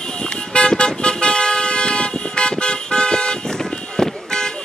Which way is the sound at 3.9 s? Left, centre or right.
Centre.